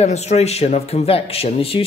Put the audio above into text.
Demonstration of convection is you